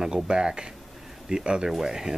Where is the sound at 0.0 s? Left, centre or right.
Centre.